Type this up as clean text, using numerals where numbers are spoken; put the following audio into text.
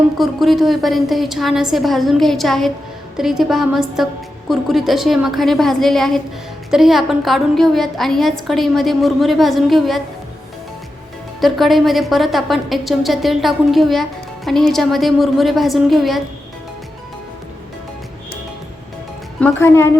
कुरकुरीत होईपर्यंत हे छान असे भाजून घ्यायचे आहेत. तर इथे पहा, मस्त कुरकुरीत असे मखाणे भाजलेले आहेत. तर हे आपण काढून घेऊयात आणि ह्याच कढईमध्ये मुरमुरे भाजून घेऊयात. तर कढईमध्ये परत आपण एक चमचा तेल टाकून घेऊया आणि ह्याच्यामध्ये मुरमुरे भाजून घेऊयात. मखाणे आणि